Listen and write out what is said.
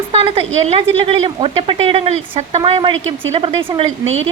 സംസ്ഥാനത്ത് എല്ലാ ജില്ലകളിലും ഒറ്റപ്പെട്ടയിടങ്ങളിൽ ശക്തമായ മഴയ്ക്കും ചില പ്രദേശങ്ങളിൽ നേരിയ